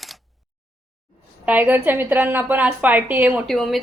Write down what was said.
टायगरच्या मित्रांना पण आज पार्टी आहे. मोठी मम्मी.